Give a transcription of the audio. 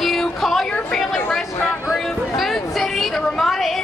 You call your family restaurant group, Food City, the Ramada.